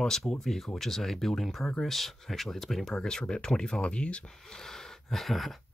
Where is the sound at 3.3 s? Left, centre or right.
Centre.